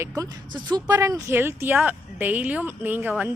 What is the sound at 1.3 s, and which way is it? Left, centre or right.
Speech, right.